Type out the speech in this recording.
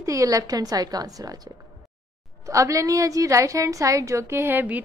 तो ये left hand side का आंसर आ जाएगा। तो अब लेनी है जी right hand side जो कि है बी।